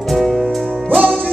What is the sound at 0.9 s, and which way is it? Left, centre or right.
Music, centre.